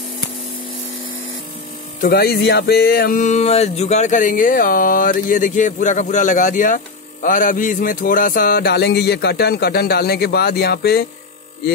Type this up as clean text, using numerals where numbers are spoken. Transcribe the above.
तो गाइज यहाँ पे हम जुगाड़ करेंगे और ये देखिए पूरा का पूरा लगा दिया। और अभी इसमें थोड़ा सा डालेंगे ये कटन। कटन डालने के बाद यहाँ पे ये।